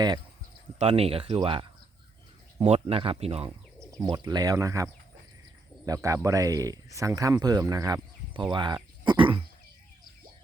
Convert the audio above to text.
ก ตอนนี้ก็คือว่า หมดนะครับ พี่น้องหมดแล้วนะครับ แล้วก็บ่ได้สั่งทำเพิ่มนะครับ เพราะว่า